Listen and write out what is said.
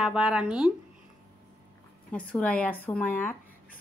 আবার আমি সুরাইয়া সুমায়ার।